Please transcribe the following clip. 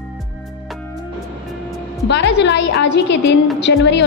12 जुलाई आज ही के दिन जनवरी।